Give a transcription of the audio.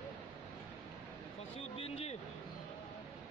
Fasiuddin ji.